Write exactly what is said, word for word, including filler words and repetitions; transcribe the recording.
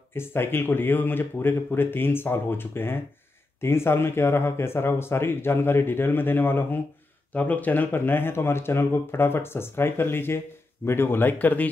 इस साइकिल को लिए हुए मुझे पूरे के पूरे तीन साल हो चुके हैं। तीन साल में क्या रहा, कैसा रहा, वो सारी जानकारी डिटेल में देने वाला हूँ। तो आप लोग चैनल पर नए हैं तो हमारे चैनल को फटाफट सब्सक्राइब कर लीजिए, वीडियो को लाइक कर दीजिए।